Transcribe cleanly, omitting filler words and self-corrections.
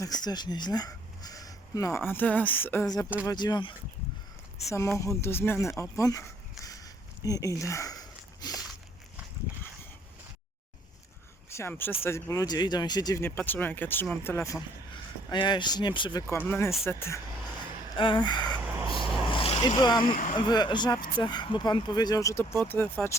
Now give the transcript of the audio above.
Tak strasznie źle. No, a teraz zaprowadziłam samochód do zmiany opon i idę. Chciałam przestać, bo ludzie idą i się dziwnie patrzą, jak ja trzymam telefon. A ja jeszcze nie przywykłam, no niestety. I byłam w Żabce, bo pan powiedział, że to potrwa.